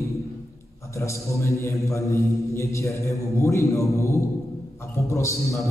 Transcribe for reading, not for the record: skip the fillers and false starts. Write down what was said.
A teraz spomeniem pani netier Evu Murinovú a poprosím, aby